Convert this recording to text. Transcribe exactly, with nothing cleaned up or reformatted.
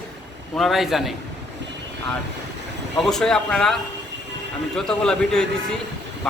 ওনারাই জানে। আর অবশ্যই আপনারা, আমি যতগুলো ভিডিও দিছি।